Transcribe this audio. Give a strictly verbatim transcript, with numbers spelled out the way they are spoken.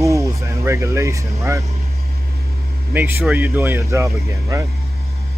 Rules and regulation, right? Make sure you're doing your job again, right?